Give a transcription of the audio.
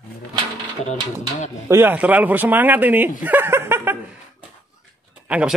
Terlalu bersemangat ya. Oh iya, terlalu bersemangat ini. Anggap.